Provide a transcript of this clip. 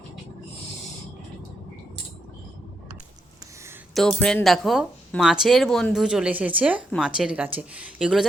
তো ফ্রেন্ড দেখো, মাছের বন্ধু চলে এসেছে মাছের কাছে। এগুলো।